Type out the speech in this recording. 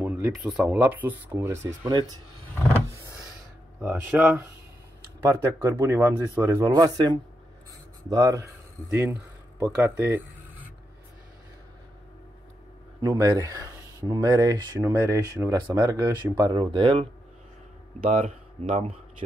Un lipsus sau un lapsus, cum vreți să-i spuneți. Așa. Partea cu cărbunii v-am zis o rezolvasem, dar din păcate nu mere. Nu mere și nu mere și nu vrea să meargă și îmi pare rău de el, dar n-am ce.